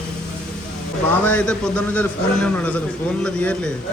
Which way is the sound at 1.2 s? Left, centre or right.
Centre.